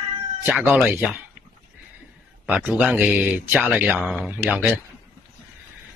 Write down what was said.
加高了一下，把竹竿给加了两根。